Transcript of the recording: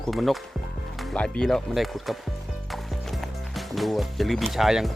ขุดมันนก หลายปีแล้วไม่ได้ขุดครับ ไม่รู้ว่าจะลืมวิชายัง